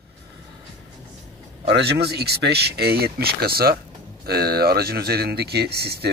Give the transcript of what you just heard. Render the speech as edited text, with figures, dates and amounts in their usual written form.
Aracımız X5 E70 kasa. Aracın üzerindeki sistem.